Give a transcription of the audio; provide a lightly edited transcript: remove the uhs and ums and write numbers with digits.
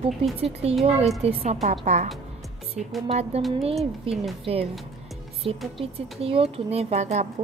Pou pitit li yo rete san papa. Se pou madanm li vin vèv. Se pou pitit li yo tounen vagabon.